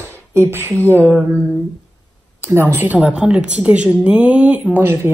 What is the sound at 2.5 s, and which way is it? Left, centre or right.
Speech, right.